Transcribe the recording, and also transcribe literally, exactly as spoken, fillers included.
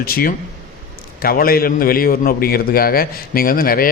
மகிழ்ச்சியும் கவலையிலிருந்து வெளியே வரணும் அப்படிங்கிறதுக்காக நீங்கள் வந்து நிறைய.